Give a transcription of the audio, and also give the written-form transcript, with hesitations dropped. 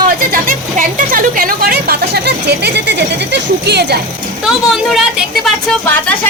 হয়েছে, যাতে ফ্যানটা চালু কেন করে, বাতাসাটা যেতে যেতে যেতে যেতে শুকিয়ে যায়। তো বন্ধুরা দেখতে পাচ্ছ বাতাসা।